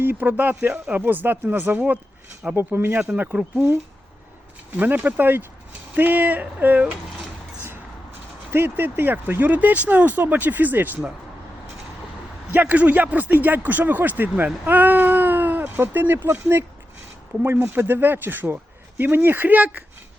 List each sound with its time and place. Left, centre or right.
0.0 s speech: right
3.3 s speech: right
4.9 s speech: right
8.4 s speech: right
12.5 s speech: right